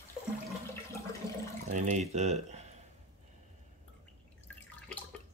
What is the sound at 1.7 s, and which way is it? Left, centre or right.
Speech, right.